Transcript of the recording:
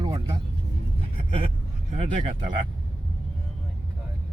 കൊണ്ട. കേട്ട കത്തള.